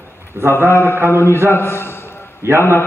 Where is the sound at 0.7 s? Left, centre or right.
Left.